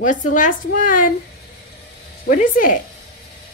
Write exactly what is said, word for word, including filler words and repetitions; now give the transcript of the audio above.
What's the last one? What is it?